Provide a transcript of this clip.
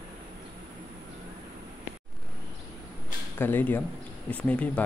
caladium, इसमें भी